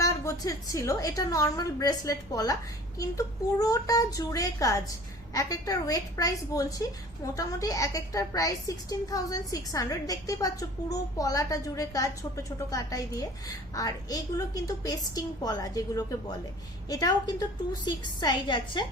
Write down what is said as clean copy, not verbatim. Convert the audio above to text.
গোছের ছিল, এটা নর্মাল ব্রেসলেট পলা, কিন্তু পুরোটা জুড়ে কাজ। এক একটার ওয়েট প্রাইস বলছি, মোটামুটি এক একটার প্রাইস 16,600। দেখতেই পাচ্ছ পুরো পলাটা জুড়ে কাজ, ছোট ছোট কাটাই দিয়ে। আর এগুলো কিন্তু পেস্টিং পলা যেগুলোকে বলে, এটাও কিন্তু 26 সাইজ আছে।